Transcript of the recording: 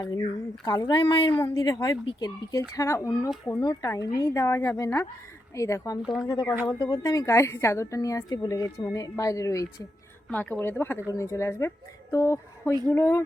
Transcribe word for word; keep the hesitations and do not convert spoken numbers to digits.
কালুরাই মায়ের মন্দিরে হয় বিকেল, বিকেল ছাড়া অন্য কোনো টাইমেই দেওয়া যাবে না। এই দেখো, আমি তোমাদের সাথে কথা বলতে বলতে আমি গায়ের চাদরটা নিয়ে আসতে ভুলে গেছি, মানে বাইরে রয়েছে, মাকে বলে দেবো হাতে করে নিয়ে চলে আসবে। তো ওইগুলো।